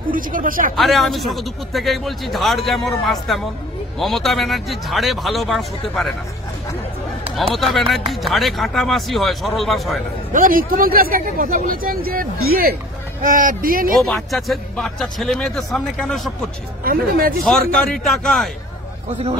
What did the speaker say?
কুরুচিকর ভাষা। আরে আমি দুপুর থেকেই বলছি, ঝাড় যেমন মাছ তেমন। মমতা ব্যানার্জি ঝাড়ে ভালো বাঁশ হতে পারে না। মমতা ব্যানার্জি ঝাড়ে কাঁটা বাঁশই হয়, সরল বাঁশ হয় না। দাদা, মুখ্যমন্ত্রী আজকে একটা কথা বলেছেন যে ডিএ নিয়ে ও বাচ্চা ছেলে মেয়েদের সামনে কেন এসব করছে? সরকারি টাকায়।